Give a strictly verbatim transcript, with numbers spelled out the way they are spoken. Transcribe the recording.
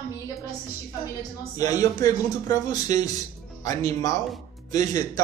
Família para assistir Família Dinossauro. E aí eu pergunto pra vocês, animal, vegetal.